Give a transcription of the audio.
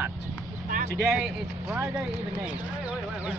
Today is Friday evening. It's